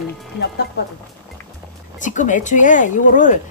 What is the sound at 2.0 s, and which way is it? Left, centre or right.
Speech, left.